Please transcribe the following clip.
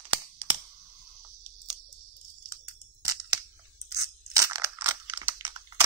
(no speech)